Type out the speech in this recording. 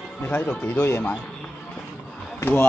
你睇呢度幾多嘢買？哇！